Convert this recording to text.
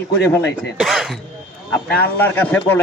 করে ফেলাইছেন। আপনি আল্লাহর কাছে বলেন।